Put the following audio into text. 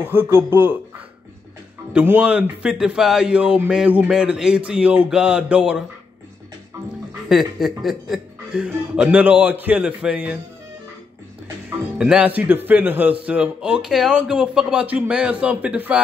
Hooker book. The one 55-year-old man who married his 18-year-old goddaughter. Another R. Kelly fan. And now she defending herself. Okay, I don't give a fuck about you, man. Some 55.